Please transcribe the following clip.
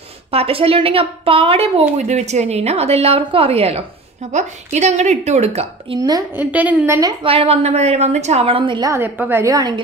പാറ്റശല്യം ഉണ്ടെങ്കിൽ അപ്പാടെ പോകും ഇത് വെച്ച് കഴിഞ്ഞ് കഴിഞ്ഞാൽ, അതെല്ലാവർക്കും അറിയാലോ. അപ്പോൾ ഇതങ്ങോട്ട് ഇട്ട് കൊടുക്കുക. ഇന്ന് ഇട്ട് ഇന്ന് തന്നെ വന്ന് ചാവണം എന്നില്ല, അതെപ്പോൾ വരികയാണെങ്കിൽ.